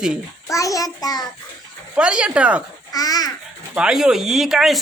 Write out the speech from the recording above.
પર્યટક. પર્યટક. હા. ભાઈઓ, ઈ કાંઈ.